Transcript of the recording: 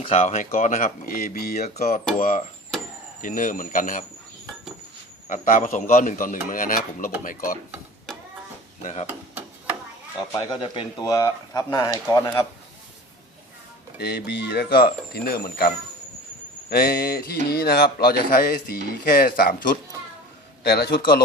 ขาว high gloss นะครับ AB แล้วก็ตัว ทินเนอร์เหมือนกันนะครับ อัตราผสมก็1ต่อ1เหมือนกันนะครับผมระบบ high gloss นะครับ ต่อไปก็จะเป็นตัวทับหน้า high gloss นะครับ AB แล้วก็ทินเนอร์เหมือนกัน ในที่นี้นะครับเราจะใช้สีแค่ 3 ชุด แต่ละชุดก็ลง